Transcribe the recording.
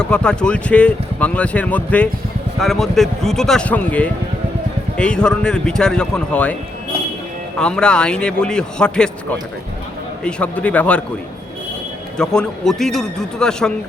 কথা চলছে বাংলাদেশের মধ্যে, তার মধ্যে দ্রুততার সঙ্গে এই ধরনের বিচার যখন হয়, আমরা আইনে বলি হটহেস্ট কথাটা, এই শব্দটি ব্যবহার করি। যখন অতি দ্রুততার সঙ্গে।